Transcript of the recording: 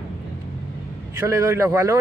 Yo le doy los valores.